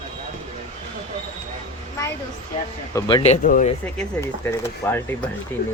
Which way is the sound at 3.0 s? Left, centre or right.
Centre.